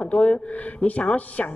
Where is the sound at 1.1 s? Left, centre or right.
Left.